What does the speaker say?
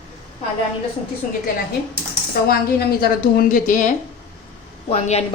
आलं आणि लसूण किसून घेतलेलं आहे. आता वांगी ना मी जरा धुवून घेते. वांगी आणि.